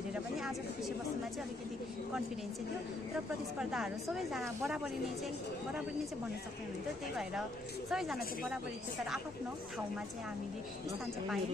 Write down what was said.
हेरेर पनि आजको विषयवस्तुमा चाहिँ अलिकति कन्फिडेन्स चाहिँ थियो र प्रतिस्पर्धाहरू सबैजना बराबरी नै चाहिँ भन्न सक्नुहुन्थ्यो। त्यही भएर सबैजना चाहिँ बराबरी थियो, तर आफ्नो ठाउँमा चाहिँ हामीले स्थान चाहिँ पायौँ।